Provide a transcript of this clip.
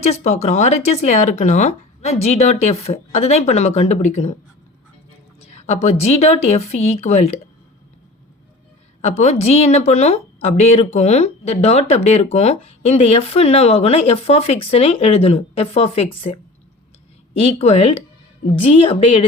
பார்க்குறோம். ஆர்ஹெச்எஸ்ல யாருக்குன்னா G dot F. அதுதான் இப்போ நம்ம கண்டுபிடிக்கணும். அப்போ G dot F equal, அப்போது ஜி என்ன பண்ணும்? அப்படியே இருக்கும். இந்த டாட் அப்படியே இருக்கும். இந்த எஃப் என்ன ஆகும்னா எஃப் ஆஃப் எக்ஸ்னு எழுதணும். F of x equal G அப்படியே.